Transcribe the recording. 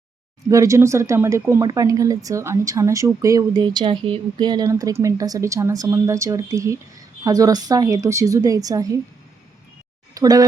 गरजेनुसार त्यामध्ये कोमट पाणी घालायचं आणि छान अशी उकळी येऊ द्यायची आहे. उकळी आल्यानंतर 1 मिनिटासाठी छान असं मंद आचेवरतीही हा जो रस्सा आहे तो शिजू द्यायचा आहे. थोड्या वेळात.